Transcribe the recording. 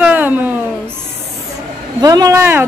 Vamos! Vamos lá.